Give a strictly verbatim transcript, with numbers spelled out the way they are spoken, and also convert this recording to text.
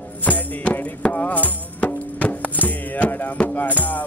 அடி அடிப்பா நீ அடம் கடா.